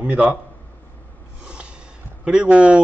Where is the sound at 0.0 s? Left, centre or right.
Right.